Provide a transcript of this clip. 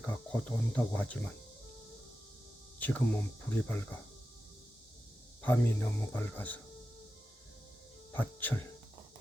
곧 온다고 하지만 지금은 불이 밝아 밤이 너무 밝아서 밭을.